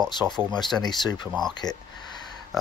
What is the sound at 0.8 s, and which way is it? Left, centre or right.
Speech, centre.